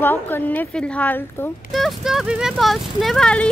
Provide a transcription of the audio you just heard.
Walk करने फ़िलहाल। तो दोस्तों अभी मैं पहुंचने वाली।